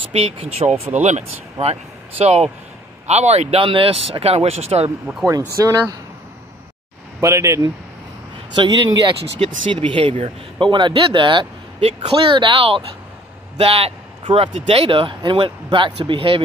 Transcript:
Speed control for the limits, right? So I've already done this. I kind of wish I started recording sooner, but I didn't. So you didn't actually get to see the behavior. But when I did that, it cleared out that corrupted data and went back to behaving.